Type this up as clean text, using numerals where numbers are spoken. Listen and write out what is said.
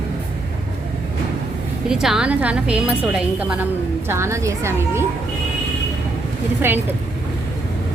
ఇది చాలా చాలా ఫేమస్ కూడా. ఇంకా మనం చాలా చేసాము ఇవి. ఇది ఫ్రంట్.